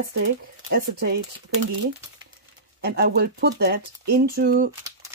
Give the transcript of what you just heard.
Acetate thingy, and I will put that into